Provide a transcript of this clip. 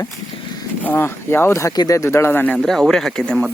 ಯಾವ್ದು ಹಾಕಿದ್ದೆ ದ್ವಿದಳ ಧಾನ್ಯ ಅಂದರೆ ಅವರೇ ಹಾಕಿದ್ದೆ ಮೊದಲು.